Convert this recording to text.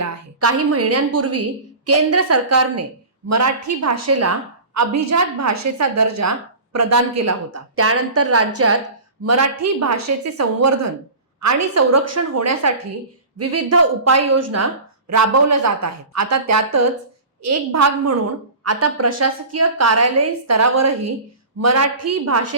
आहे. काही महिन्यांपूर्वी केंद्र सरकारने मराठी भाषेला अभिजात भाषेचा दर्जा प्रदान केला होता. त्यानंतर राज्यात मराठी भाषेचे संवर्धन आणि संरक्षण होण्यासाठी विविध उपाययोजना राबवल्या जात आहेत. आता त्यातच एक भाग म्हणून आता प्रशासकीय कार्यालयीन स्तरावरही मराठी भाषे.